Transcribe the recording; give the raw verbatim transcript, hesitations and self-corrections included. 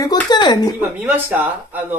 いうこっちゃね。今見ました？あの。